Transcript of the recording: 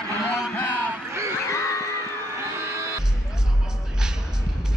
Long pass.